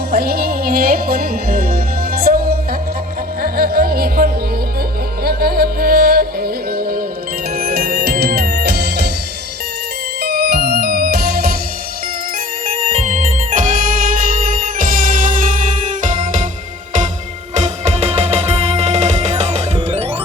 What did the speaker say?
ไปให้พ้น ส่งให้คน เพ้อ